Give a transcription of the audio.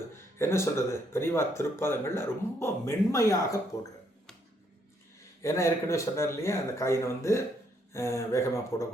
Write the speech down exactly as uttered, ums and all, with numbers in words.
என்ன சொல்கிறது, பெரியவா திருப்பாதங்களில் ரொம்ப மென்மையாக போடுறார். ஏன்னா ஏற்கனவே சொன்னார் இல்லையா, அந்த காயினை வந்து வேகமாக போடக்கூடாது.